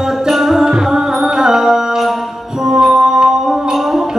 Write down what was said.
จ้า ขอ